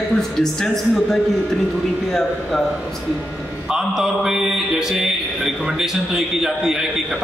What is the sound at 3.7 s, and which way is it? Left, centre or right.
Mantra, centre.